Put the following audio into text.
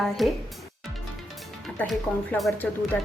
आहे. आता हे कॉर्नफ्लॉवरचं दूध.